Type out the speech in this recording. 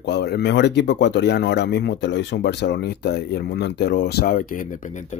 Ecuador. El mejor equipo ecuatoriano ahora mismo, te lo dice un barcelonista y el mundo entero sabe que es Independiente.